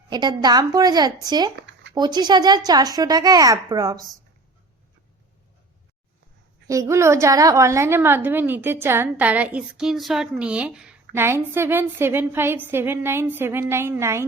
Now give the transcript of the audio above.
এটার দাম পড়ে যাচ্ছে 25,400 টাকা অ্যাপ্রক্স। এগুলো যারা অনলাইনের মাধ্যমে নিতে চান, তারা স্ক্রিনশট নিয়ে 97757979 9।